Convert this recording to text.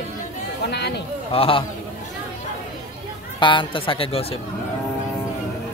Ponakane. Oh. Pantes akeh gosip.